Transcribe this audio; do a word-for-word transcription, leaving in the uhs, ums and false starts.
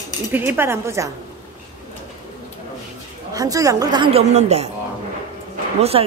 이필 이빨 안 보자. 한쪽이 안 그래도 한 게 없는데. 못 살.